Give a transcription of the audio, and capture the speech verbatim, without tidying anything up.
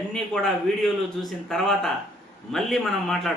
అన్నీ కూడా వీడియోలు చూసిన తర్వాత మళ్ళీ మనం మాట్లాడు.